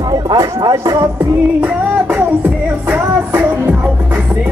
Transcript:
As novinhas tão sensacional.